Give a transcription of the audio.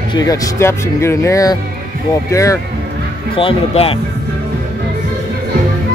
So you got steps, you can get in there, go up there, climb in the back.